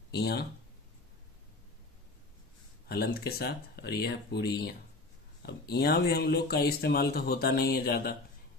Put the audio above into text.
इया हलंत के साथ, और यह है पूरी इया। अब इया भी हम लोग का इस्तेमाल तो होता नहीं है ज़्यादा।